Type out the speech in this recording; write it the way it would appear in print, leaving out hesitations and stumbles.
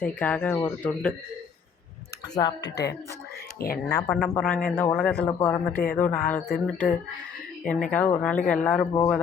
ஆசைக்காக ஒரு துண்டு சாப்பிட்டுட்டு என்ன பண்ண போகிறாங்க இந்த உலகத்தில் பிறந்துட்டு? ஏதோ நாலு தின்றுட்டு என்றைக்காவது ஒரு நாளைக்கு எல்லோரும் போக.